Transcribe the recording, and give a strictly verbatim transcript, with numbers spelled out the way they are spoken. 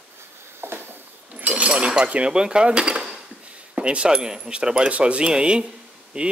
Deixa eu só limpar aqui a minha bancada. A gente sabe, né? A gente trabalha sozinho aí.